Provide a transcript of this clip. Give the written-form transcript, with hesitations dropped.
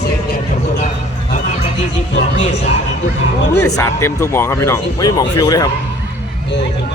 แสงจันทร์กับพวกเราประมาณวันที่12เมษายนผู้ข่าว อุ้ยสาดเต็มทุกหมองครับพี่น้องไม่มีหมองฟิวเลยครับ เออ